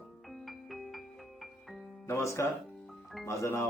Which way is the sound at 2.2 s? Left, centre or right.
Left.